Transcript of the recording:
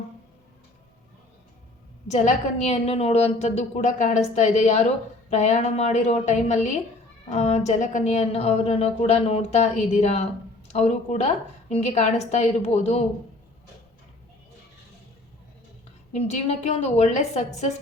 ಜಲಕನ್ಯೆಯನ್ನು ನೋಡುವಂಥದ್ದು ಕೂಡ ಕಾಣಿಸ್ತಾ ಇದೆ. ಯಾರು ಪ್ರಯಾಣ ಮಾಡಿರೋ ಟೈಮಲ್ಲಿ ಜಲಕನ್ಯೆಯನ್ನು ಅವರನ್ನು ಕೂಡ ನೋಡ್ತಾ ಇದ್ದೀರಾ. ಅವರು ಕೂಡ ನಿಮಗೆ ಕಾಣಿಸ್ತಾ ಇರ್ಬೋದು. ನಿಮ್ಮ ಜೀವನಕ್ಕೆ ಒಂದು ಒಳ್ಳೆ ಸಕ್ಸಸ್.